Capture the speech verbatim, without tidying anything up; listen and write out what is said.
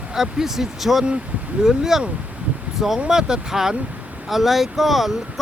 อภิสิทธิ์ชนหรือเรื่อง สองมาตรฐานอะไรก็